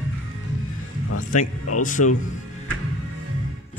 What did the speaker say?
I think also.